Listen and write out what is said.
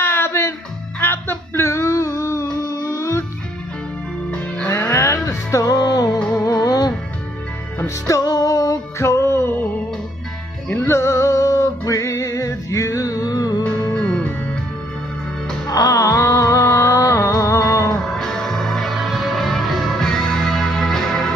Driving out the blues and the storm. I'm stone cold in love with you. Oh.